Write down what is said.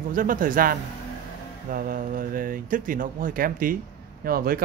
Cũng rất mất thời gian và về hình thức thì nó cũng hơi kém tí. Nhưng mà với.